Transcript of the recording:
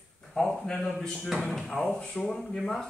Hauptnenner bestimmen auch schon gemacht.